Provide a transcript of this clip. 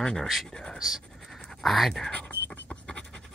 I know she does. I know.